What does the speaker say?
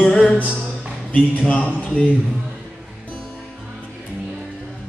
Words become clear.